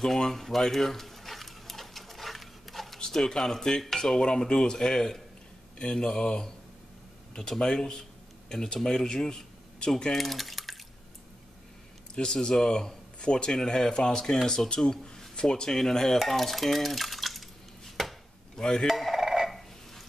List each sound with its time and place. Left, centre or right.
0.2 s a sound: centre
3.1 s speech: centre
7.9 s a sound: centre
8.8 s speech: centre
10.1 s drip: centre
12.2 s speech: left
16.2 s dishes: centre
18.6 s speech: left
18.9 s speech: centre
19.1 s a sound: centre